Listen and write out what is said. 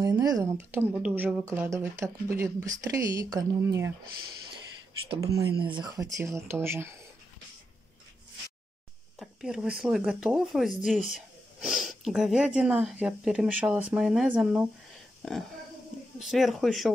Майонезом, а потом буду уже выкладывать. Так будет быстрее и экономнее, чтобы майонеза хватило тоже. Так, первый слой готов. Здесь говядина. Я перемешала с майонезом, но сверху еще.